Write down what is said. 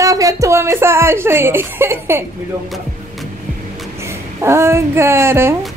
Off your toe, Mr. Ashley. Oh God.